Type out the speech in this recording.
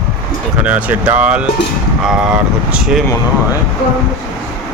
এখানে আছে ডাল, আর হচ্ছে মনে হয়।